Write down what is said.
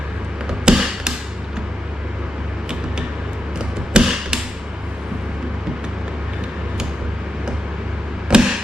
(no speech)